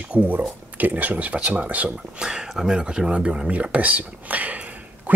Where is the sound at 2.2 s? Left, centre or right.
Centre.